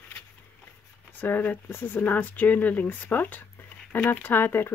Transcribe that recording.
So that this is a nice journaling spot, and I've tied that